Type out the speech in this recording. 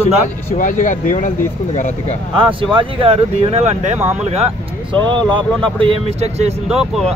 శివాజీ గారు దీవెనలు తీసుకుంది కదా రతిక. శివాజీ గారు దీవెనలు అంటే మామూలుగా సో లోపల ఉన్నప్పుడు ఏం మిస్టేక్ చేసిందో.